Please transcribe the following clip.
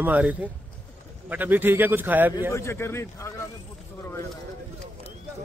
आ रही थी, बट अभी ठीक है, कुछ खाया भी है। कोई चक्कर नहीं।